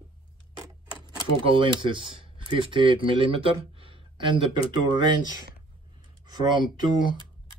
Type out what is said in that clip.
Focal length is 58 millimeter and aperture range from 2